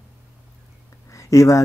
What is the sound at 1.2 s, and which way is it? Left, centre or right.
Speech, left.